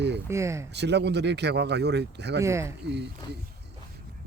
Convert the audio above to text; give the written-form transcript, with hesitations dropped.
예. 신라군들이 이렇게 와가 요래 해가지고 예. 이